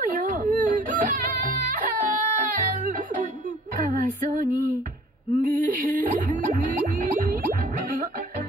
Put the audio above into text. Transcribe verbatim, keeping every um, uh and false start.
よ。うわかわいそうに。ねえ。